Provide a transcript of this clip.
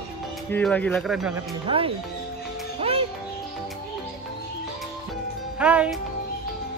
Gila, gila, keren banget ini. Hai. Hai. Hai.